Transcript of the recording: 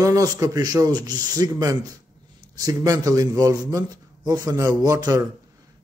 Colonoscopy shows segmental involvement, often a water